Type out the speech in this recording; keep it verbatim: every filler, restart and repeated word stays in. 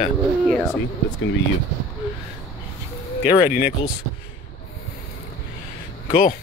Yeah. See, that's gonna be you. Get ready, Nichols. Cool.